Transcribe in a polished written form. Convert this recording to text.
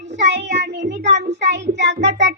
शाही आणि निजामशाहीच्या.